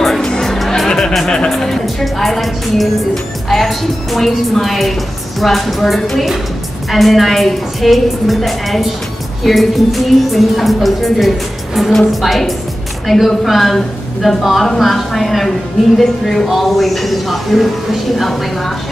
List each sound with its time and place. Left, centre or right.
0.0 s music: centre
0.8 s music: centre
1.1 s speech: centre